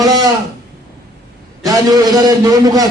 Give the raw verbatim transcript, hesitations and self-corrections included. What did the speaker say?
मला या निव- येणाऱ्या निवडणुका.